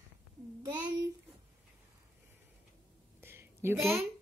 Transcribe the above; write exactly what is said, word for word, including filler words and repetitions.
Then You can. Then.